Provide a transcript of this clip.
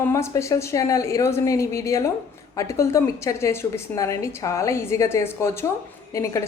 అమ్మ special channel. ఈరోజు నేను ఈ వీడియోలో అటుకులతో మిక్చర్ చేసి చూపిస్తున్నానండి. చాలా ఈజీగా చేసుకోవచ్చు. నేను ఇక్కడ